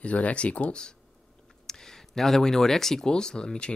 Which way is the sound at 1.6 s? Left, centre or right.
Centre.